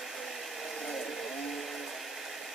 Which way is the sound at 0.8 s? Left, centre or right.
Centre.